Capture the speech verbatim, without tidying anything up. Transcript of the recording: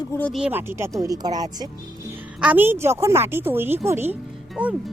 গুঁড়ো দিয়ে মাটিটা তৈরি করা আছে। আমি যখন মাটি তৈরি করি, ও।